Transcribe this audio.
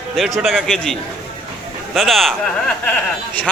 150 টাকা কেজি। দাদা।